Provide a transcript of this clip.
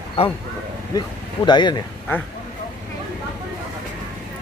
เอ้า นี่ผู้ใดอะเนี่ยอะ